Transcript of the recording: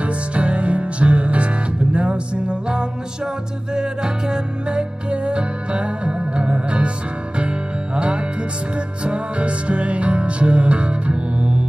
Strangers, but now I've seen the long, the short of it, I can make it last. I could spit on a stranger.